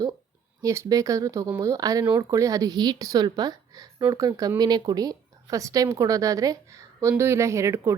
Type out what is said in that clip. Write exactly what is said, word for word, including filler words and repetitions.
ಎಷ್ಟು ಬೇಕಾದರೂ ತೊಗೊಬೋದು, ಆದರೆ ನೋಡ್ಕೊಳ್ಳಿ, ಅದು ಹೀಟ್ ಸ್ವಲ್ಪ ನೋಡ್ಕೊಂಡು ಕಮ್ಮಿನೇ ಕೊಡಿ. ಫಸ್ಟ್ ಟೈಮ್ ಕೊಡೋದಾದರೆ ಒಂದು ಇಲ್ಲ ಎರಡು ಕೊಡಿ.